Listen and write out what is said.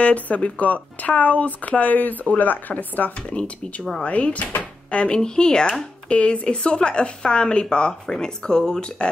So we've got towels, clothes, all of that kind of stuff that need to be dried. In here is, it's sort of like a family bathroom, it's called.